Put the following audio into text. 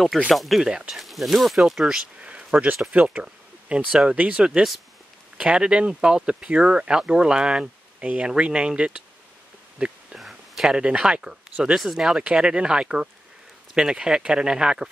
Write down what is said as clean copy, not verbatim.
Filters don't do that. The newer filters are just a filter. And so this Katadyn bought the Pure Outdoor line and renamed it the Katadyn Hiker. So this is now the Katadyn Hiker. It's been the Katadyn Hiker.